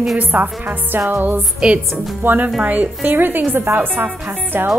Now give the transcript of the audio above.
New soft pastels. It's one of my favorite things about soft pastel.